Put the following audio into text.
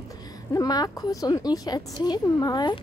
Markus und ich erzählen mal.